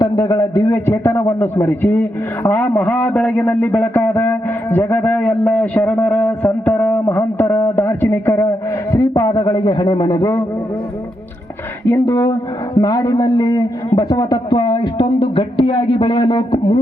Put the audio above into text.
ತಂದೆಗಳ ದಿವ್ಯ ಚೇತನವನ್ನು ಸ್ಮರಿಸಿ ಆ ಮಹಾ ಬೆಳಗಿನಲ್ಲಿ ಬೆಳಕಾದ ಜಗದ ಎಲ್ಲ ಶರಣರ, ಸಂತರ, ಮಹಂತರ, ದಾರ್ಶನಿಕರ ಶ್ರೀಪಾದಗಳಿಗೆ ಹಣೆ ಮಣೆದು ಇಂದು ನಾಡಿನಲ್ಲಿ ಬಸವ ತತ್ವ ಇಷ್ಟೊಂದು ಗಟ್ಟಿಯಾಗಿ ಬೆಳೆಯಲು.